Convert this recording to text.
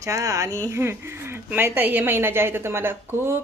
आणि माहीत आहे, हे महिना जे आहे तर तुम्हाला खूप.